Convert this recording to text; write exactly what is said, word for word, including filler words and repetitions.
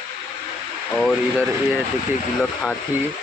और इधर ये है देखिए गुल्लक हाथी।